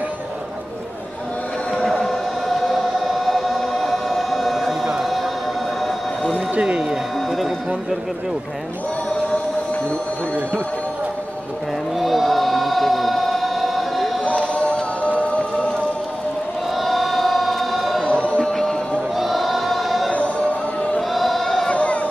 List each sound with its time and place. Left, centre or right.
2.0 s choir: centre
6.6 s a sound: right
7.2 s run: centre
12.0 s choir: centre
14.5 s music: left
16.7 s choir: centre
18.0 s music: left
18.4 s music: centre
19.1 s choir: centre
21.1 s a sound: centre
21.6 s a sound: left